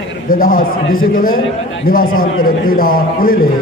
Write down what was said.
2023 නිවාසාන්තර ක්‍රීඩා උළෙලේ.